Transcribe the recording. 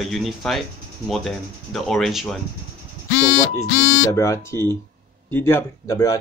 Unified modem, the orange one. So what is DDWRT? DDWRT